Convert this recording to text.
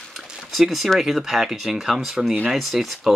So you can see right here the packaging comes from the United States